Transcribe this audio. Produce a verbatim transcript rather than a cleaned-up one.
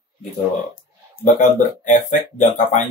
Gitu loh. Bakal berefek jangka panjang.